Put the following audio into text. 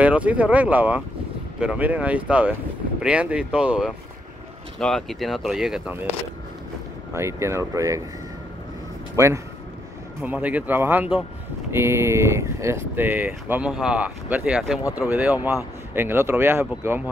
Pero sí se arregla, va. Pero miren, ahí está, ve. Prende y todo, ve. No, aquí tiene otro llegue también, ve. Ahí tiene otro llegue. Bueno, vamos a seguir trabajando y vamos a ver si hacemos otro video más en el otro viaje, porque vamos